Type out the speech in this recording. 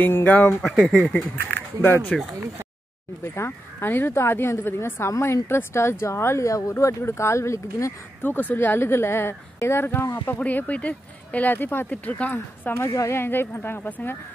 சிங்கம் போயிட்டான். அனிருத் ஆதியும் வந்து பார்த்தீங்கன்னா செம்ம இன்ட்ரெஸ்டாக ஜாலியாக ஒரு வாட்டி கூட கால் வலிக்குதுன்னு தூக்க சொல்லி அழுகலை. எதா இருக்கான் அவங்க அப்பா கூடயே போயிட்டு எல்லாத்தையும் பார்த்துட்டு இருக்கான். செம்ம ஜாலியாக என்ஜாய் பண்ணுறாங்க பசங்க.